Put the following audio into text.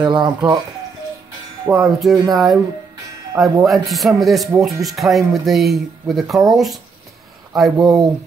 Alarm clock. What I will do now, I will empty some of this water which came with the corals. I will